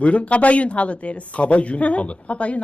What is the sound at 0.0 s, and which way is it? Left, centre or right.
Speech, left.